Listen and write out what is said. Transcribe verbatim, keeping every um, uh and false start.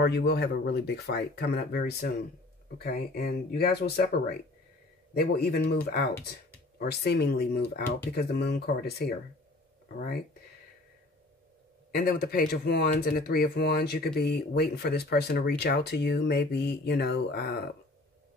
Or you will have a really big fight coming up very soon, okay? And you guys will separate. They will even move out, or seemingly move out, because the Moon card is here, all right? And then with the Page of Wands and the Three of Wands, you could be waiting for this person to reach out to you. Maybe, you know, uh,